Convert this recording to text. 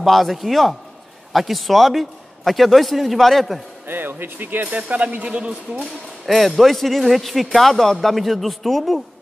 Base aqui, ó. Aqui sobe. Aqui é 2 cilindros de vareta? É, eu retifiquei até ficar na medida dos tubos. É, 2 cilindros retificados, ó, da medida dos tubos.